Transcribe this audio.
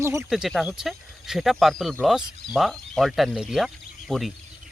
মুহূর্তে যেটা হচ্ছে সেটা পার্পল ব্লস বা অল্টারনেরিয়া পরি।